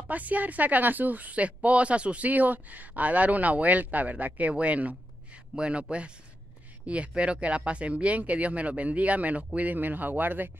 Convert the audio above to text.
Pasear, sacan a sus esposas, sus hijos a dar una vuelta, ¿verdad? Qué bueno. Bueno, pues, y espero que la pasen bien, que Dios me los bendiga, me los cuide y me los aguarde.